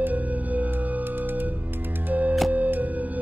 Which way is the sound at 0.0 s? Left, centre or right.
Right.